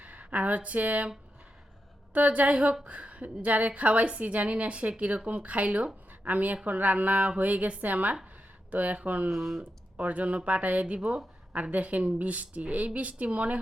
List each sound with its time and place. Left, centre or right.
0.0 s speech: right
2.1 s a woman's voice: right
6.1 s a sound: right
6.7 s a woman's voice: right
9.3 s speech: centre
10.0 s a woman's voice: right